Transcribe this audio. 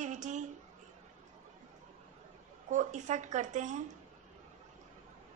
को इफेक्ट करते हैं।